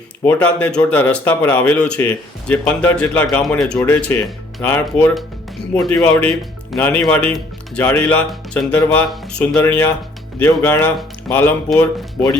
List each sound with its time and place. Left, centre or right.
0.3 s a man's voice: centre